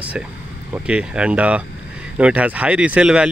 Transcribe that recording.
Okay, and it has high resale value.